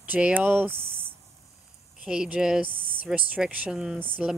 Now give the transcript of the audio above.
Jails, cages, restrictions,